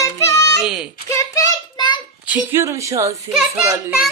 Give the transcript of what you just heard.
Niye? Köpek ben. Çekiyorum şu an seni sararlı.